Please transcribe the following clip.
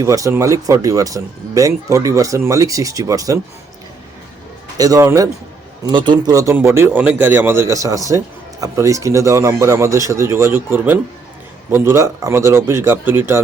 Percent মালিক 40%, bank 40% মালিক 60%। এ ধরনের নতুন পুরাতন বডির অনেক গাড়ি আমাদের কাছে আছে। আপনার স্ক্রিনে দেওয়া নাম্বারে আমাদের সাথে যোগাযোগ করবেন। বন্ধুরা, আমাদের অফিস গাবতলী।